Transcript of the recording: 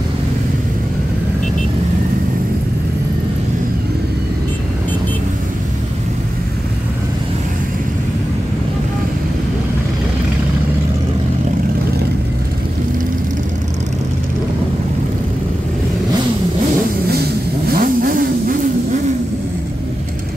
(no speech)